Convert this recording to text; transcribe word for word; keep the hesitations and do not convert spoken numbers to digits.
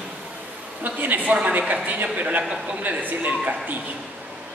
No tiene forma de castillo, pero la costumbre es decirle el castillo.